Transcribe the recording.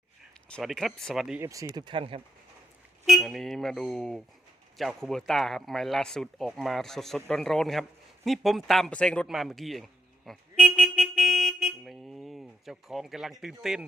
สวัสดีครับ สวัสดี FC ทุกท่านครับ วันนี้มาดูเจ้าคูโบต้าครับใหม่ล่าสุดออกมาสดๆร้อนๆครับ นี่ผมตามไปเซงรถมาเมื่อกี้เอง นี่เจ้าของกำลังตื่นเต้น